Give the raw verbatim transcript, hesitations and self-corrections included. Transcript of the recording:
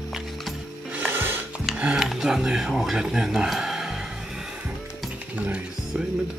Даний огляд не на не із цей медаль.